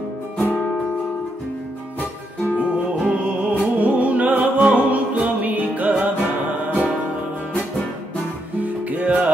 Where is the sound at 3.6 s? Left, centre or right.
Right.